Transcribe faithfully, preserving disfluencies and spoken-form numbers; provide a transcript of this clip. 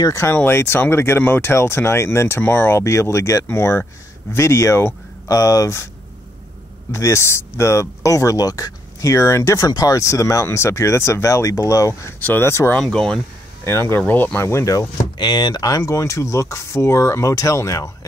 Here kind of late, so I'm gonna get a motel tonight, and then tomorrow I'll be able to get more video of this, the overlook here and different parts of the mountains up here. That's a valley below, so that's where I'm going, and I'm gonna roll up my window, and I'm going to look for a motel now.